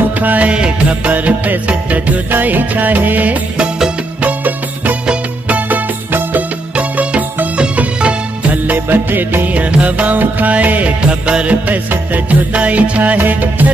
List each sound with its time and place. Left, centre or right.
0.2 s music: right
0.5 s music: right
1.1 s music: right
3.5 s music: right
4.2 s music: right
6.7 s music: right
8.7 s music: right
9.8 s music: right
11.0 s music: right
11.6 s music: right
12.5 s music: right
13.2 s music: right